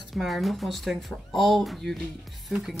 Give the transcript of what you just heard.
Maar nogmaals, thanks voor al jullie fucking